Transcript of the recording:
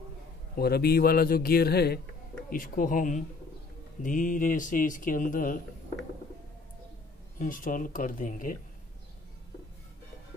और अभी ये वाला जो गियर है इसको हम धीरे से इसके अंदर इंस्टॉल कर देंगे।